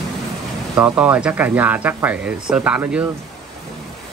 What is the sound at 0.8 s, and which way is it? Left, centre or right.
Speech, centre.